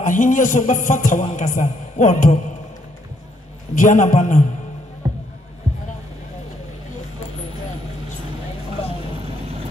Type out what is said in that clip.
Ahenni so bɛfata w'ankasa wɔ ɔdɔ. Dua na banam.